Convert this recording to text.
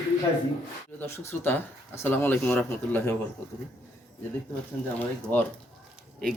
প্রিয় দর্শক শ্রোতা, আসসালামু আলাইকুম রহমতুল্লাহ বরকাতুহু। যে দেখতে পাচ্ছেন যে আমার এই ঘর, এই